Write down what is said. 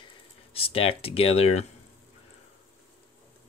Stacked together.